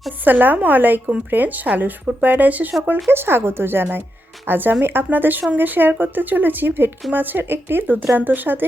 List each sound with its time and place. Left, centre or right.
0.3 s speech: right
3.1 s a woman's voice: right
5.1 s speech: right
7.1 s a woman's voice: right